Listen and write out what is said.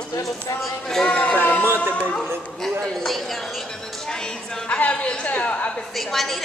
About a month, baby. I have me a child. I been See, Juanita.